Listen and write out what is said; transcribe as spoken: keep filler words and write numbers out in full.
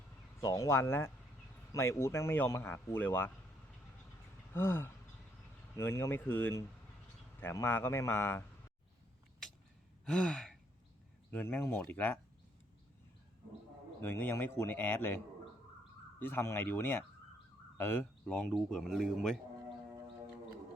สองวันแล้ว ไม่อู๊ดแม่งไม่ยอมมาหากูเลยวะ เฮ้อ เงินก็ไม่คืน แถมมาก็ไม่มา เฮ้ย เงินแม่งหมดอีกแล้ว เงินก็ยังไม่คูณในแอดเลย จะทำไงดีวะเนี่ย เออ ลองดูเผื่อมันลืมเว้ย